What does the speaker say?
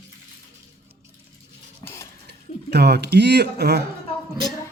Так, і.